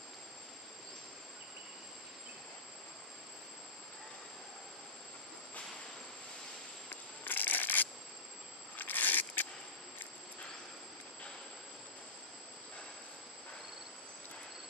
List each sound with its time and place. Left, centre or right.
6.9 s insect: left
8.7 s scrape: left